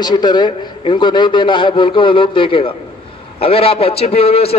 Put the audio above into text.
शीटर है, इनको नहीं देना है बोल के वो लोग देखेगा। अगर आप अच्छी बिहेवियर से।